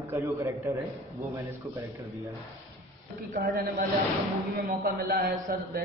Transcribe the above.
का जो करेक्टर है वो मैंने इसको करेक्टर दिया है। कि कहा जाने वाले आपको मूवी में मौका मिला है सर।